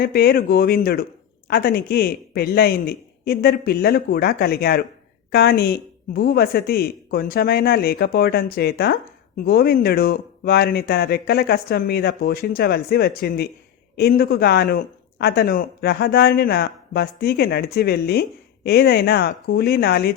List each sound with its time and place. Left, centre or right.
0.0 s speech: left